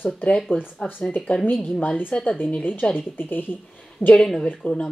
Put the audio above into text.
103 पुलस अफसरें ते कर्मियें गी माली सहायता देने लेई जारी कीती गेई ही, जेह्ड़े नोवेल कोरोना।